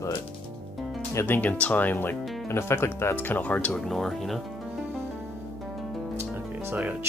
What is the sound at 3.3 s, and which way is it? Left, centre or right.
Speech, left.